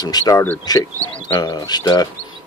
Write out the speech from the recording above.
Some starter chick stuff.